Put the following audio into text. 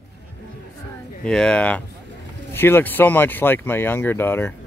Yeah. She looks so much like my younger daughter.